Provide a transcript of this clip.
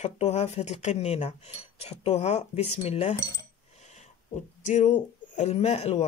تحطوها في هاد القنينه، تحطوها بسم الله وديروا الماء الورد.